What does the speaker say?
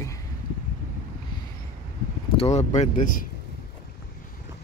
Todo es verde.